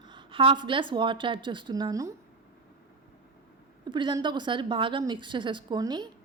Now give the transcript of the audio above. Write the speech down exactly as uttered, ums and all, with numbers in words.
Half glass water add చేస్తున్నాను. ఇప్పుడు ఇదంతా ఒకసారి బాగా మిక్స్ చేసేసుకొని.